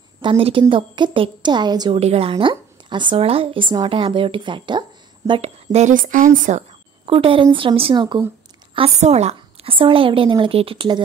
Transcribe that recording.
തന്നിരിക്കുന്നതൊക്കെ തെറ്റായ ജോഡികളാണ്. Azolla is not an abiotic factor, but there is answer. കൂട്ടുകാരൊന്ന് ശ്രമിച്ചു നോക്കൂ. Azolla എവിടെയാണ് നിങ്ങൾ കേട്ടിട്ടുള്ളത്?